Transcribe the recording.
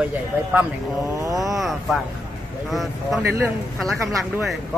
ใหญ่ไว้ปั้มอย่างเดียว อ๋อ ฟางไว้ ต้องเน้นเรื่องพละกำลังด้วย